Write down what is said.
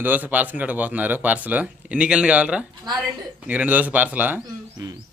Dosa parcel కట్టబోతున్నారు. Parcel ఎన్ని కిలోలు కావాలరా? నీకు రెండు దోశ పార్సలా?